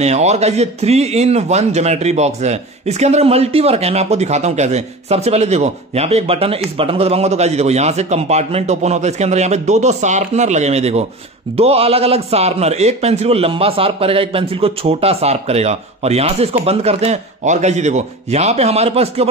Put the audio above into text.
और गाइस ये 3 in 1 geometry box है, इसके अंदर मल्टी वर्क है, मैं आपको दिखाता हूं कैसे। सबसे पहले देखो यहाँ पे एक बटन है, इस बटन को दबाऊंगा तो गाइस देखो यहाँ से कंपार्टमेंट ओपन होता है। इसके अंदर यहाँ पे दो दो शार्पनर लगे हुए हैं, देखो दो अलग अलग शार्पनर, एक पेंसिल को लंबा शार्प करेगा, एक पेंसिल को छोटा शार्प करेगा। और यहां से इसको बंद करते हैं और गाइस देखो यहाँ पे हमारे पास इसके ऊपर।